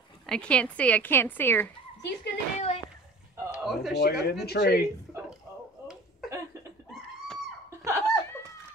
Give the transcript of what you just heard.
I can't see. I can't see her. She's gonna do it. Oh, there she goes in the tree. Oh, oh, oh.